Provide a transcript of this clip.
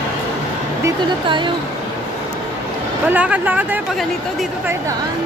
Dito na tayo. Palakad-lakad tayo pag ganito. Dito tayo daan.